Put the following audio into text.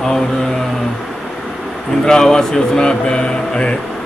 और इंदिरा आवास योजना है।